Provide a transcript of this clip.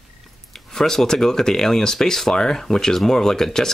First, we'll take a look at the Alien Spaceflyer, which is more of like a jet